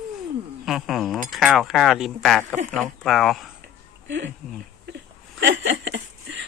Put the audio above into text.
อื้อหือข้าวข้าวริมปากกับน้องเปา